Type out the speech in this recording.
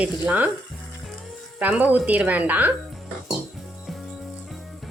சேர்த்திக்கலாம். ரொம்ப ஊற்றிட வேண்டாம்.